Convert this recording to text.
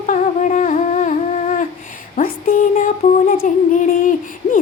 పావడా, వస్తే నా పూల జంగిడి నీ.